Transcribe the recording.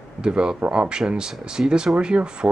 Developer options. See this over here?